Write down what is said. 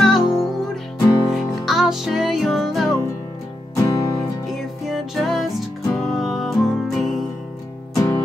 Road, and I'll share your load if you just call me.